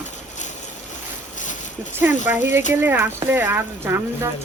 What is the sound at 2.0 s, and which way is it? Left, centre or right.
Speech, right.